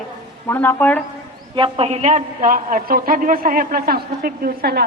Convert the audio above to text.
म्हणून आपण या पहिल्या चौथा दिवस आहे आपला सांस्कृतिक दिवसाला.